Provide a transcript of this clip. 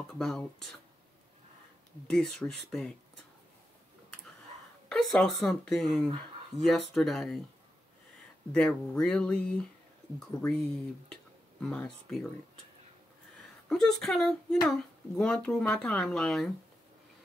About disrespect. I saw something yesterday that really grieved my spirit. I'm just kind of, going through my timeline.